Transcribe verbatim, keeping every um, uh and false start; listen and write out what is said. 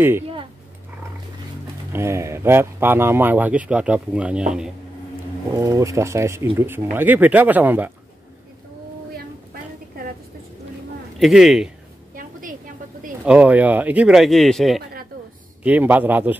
Iya. Eh, Red Panama. Wah, ini sudah ada bunganya ini. Oh, sudah size induk semua. Ini beda apa sama, Mbak? Itu yang pen tiga ratus tujuh puluh lima. Iki. Yang putih, yang pot putih. Oh ya, iki piro iki sik? empat ratus. Iki empat ratus.